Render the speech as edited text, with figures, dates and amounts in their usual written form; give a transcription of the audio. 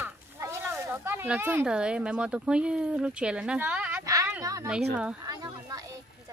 Là xong rồi mẹ mua tôi phong lúc trẻ là nè. Này hả?